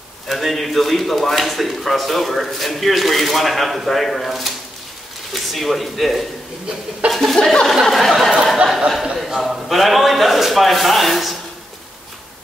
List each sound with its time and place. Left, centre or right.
0.3 s a man's voice: centre
7.3 s speech: centre
7.9 s a man's voice: centre
8.6 s a sound: centre
9.1 s a man's voice: centre